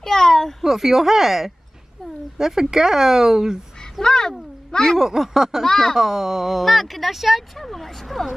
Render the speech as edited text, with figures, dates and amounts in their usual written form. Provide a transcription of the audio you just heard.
Yeah. What, for your hair? They're for girls. Mum, Mum. You want one? Mum. Oh. Mum, can I show it to Mum at school?